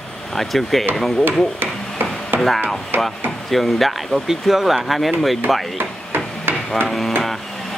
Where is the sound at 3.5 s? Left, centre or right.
Centre.